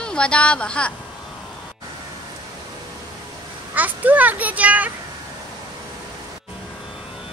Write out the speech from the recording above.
वदावः। अस्तु अग्रज।